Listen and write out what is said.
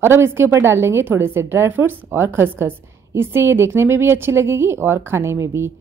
और अब इसके ऊपर डाल देंगे थोड़े से ड्राई फ्रूट्स और खसखस। इससे ये देखने में भी अच्छी लगेगी और खाने में भी।